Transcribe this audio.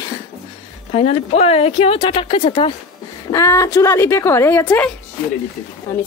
Finally. ओए के हो, चटक्कै छ त। आ चुला लिपेको अरे यो चाहिँ। हामी।